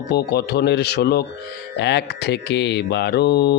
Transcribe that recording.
কথনের শ্লোক 1 থেকে 12।